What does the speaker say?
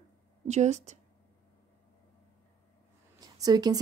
Just so you can see.